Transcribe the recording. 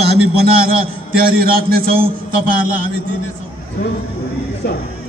हामी बनाएर तयारी राख्नेछौँ, तपाईहरुलाई हामी दिनेछौँ।